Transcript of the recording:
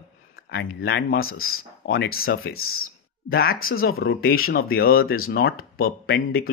and landmasses on its surface. The axis of rotation of the Earth is not perpendicular.